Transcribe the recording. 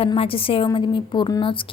पण माझ्या सेवेमध्ये मी पूर्णच.